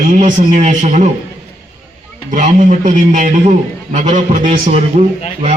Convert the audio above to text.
ಎಲ್ಲ ಸನ್ನಿವೇಶಗಳು ಗ್ರಾಮ ಮಟ್ಟದಿಂದ ಹಿಡಿದು ನಗರ ಪ್ರದೇಶವರೆಗೂ.